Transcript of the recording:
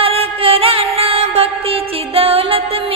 वारकऱ्यांना भक्तीची दौलत.